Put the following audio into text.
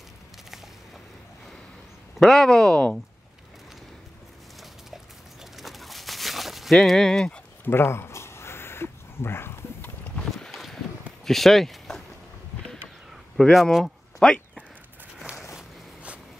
Bravo! Vieni, vieni, vieni. Bravo. Bravo. Ci sei? Proviamo? Vai!